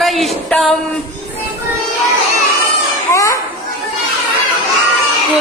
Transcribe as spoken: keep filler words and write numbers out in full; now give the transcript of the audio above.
ഇഷ്ടം? ഏ?